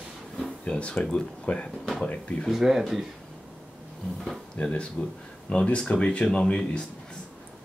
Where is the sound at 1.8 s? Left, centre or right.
Centre.